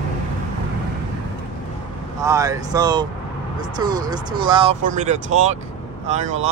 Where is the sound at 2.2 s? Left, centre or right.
Centre.